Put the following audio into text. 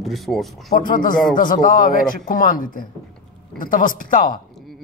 Почва да задава вече командите. Да те възпитава.